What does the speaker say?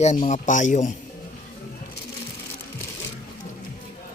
Yan, mga payong.